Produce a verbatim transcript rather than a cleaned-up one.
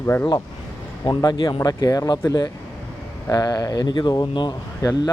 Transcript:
വെള്ളം ഉണ്ടെങ്കിൽ നമ്മുടെ കേരളത്തിലെ എനിക്ക് തോന്നുന്നു എല്ലാ.